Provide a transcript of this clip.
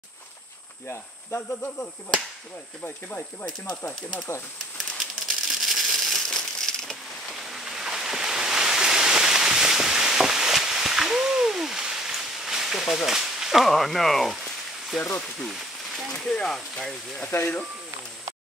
Ya. Dale, dale, dale, dale, que va, que va, que va, que va, que va, que no ataje, que no ataje. ¿Qué pasa? Oh, no. Se ha roto tú. Ha caído.